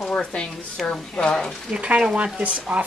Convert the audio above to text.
Things or You kind of want this off.